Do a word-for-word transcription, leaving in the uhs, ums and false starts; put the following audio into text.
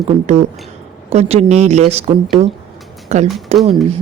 కొంచెం నీళ్ళు వేసుకుంటూ కలుపుతూ.